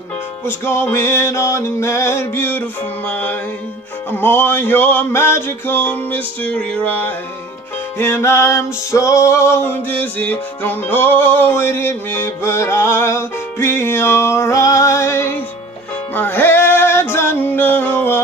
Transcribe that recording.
What's going on in that beautiful mind? I'm on your magical mystery ride, and I'm so dizzy, don't know what hit me, but I'll be alright. My head's underwater.